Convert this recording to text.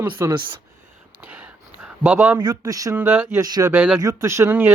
Musunuz? Babam yurt dışında yaşıyor beyler. Yurt dışının